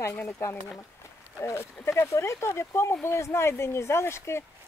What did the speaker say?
Каменями. Таке корито, в якому були знайдені залишки.